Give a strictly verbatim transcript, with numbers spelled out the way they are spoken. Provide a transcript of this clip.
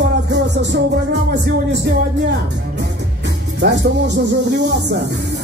Откроется шоу-программа сегодняшнего дня. Так что можно уже вливаться.